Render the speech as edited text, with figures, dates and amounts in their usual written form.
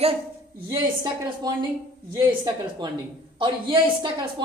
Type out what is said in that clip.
है, ये इसका करस्पॉन्डिंग, ये इसका करस्पॉन्डिंग और ये इसका करस्पॉन्डिंग।